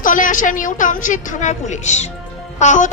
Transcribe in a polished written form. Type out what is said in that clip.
স্থলে আসে new township থানার পুলিশ। আহত।